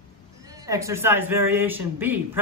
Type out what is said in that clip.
Exercise variation B,